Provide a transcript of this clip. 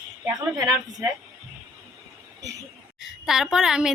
এখনো ফেনা উঠতেছে। তারপরে আমি।